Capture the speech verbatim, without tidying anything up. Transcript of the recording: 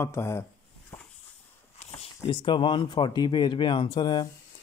होता है। इसका one forty page पे आंसर है।